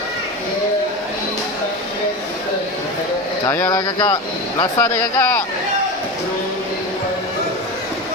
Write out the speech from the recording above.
Cayalah kakak. Lasan dia kakak.